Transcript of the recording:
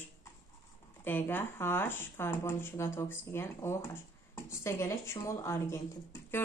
Bir dəqiqə, H, karbon 2 qat oksigen, OH. Üstə gələk 2 mol argentin.